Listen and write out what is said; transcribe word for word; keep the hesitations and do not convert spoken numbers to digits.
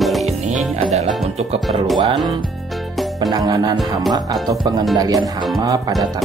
Beli ini adalah untuk keperluan penanganan hama atau pengendalian hama pada tanaman.